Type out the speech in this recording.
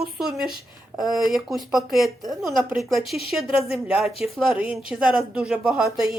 Суміш, якусь пакет, ну, наприклад, чи щедра земля, чи флорин, чи зараз дуже багато.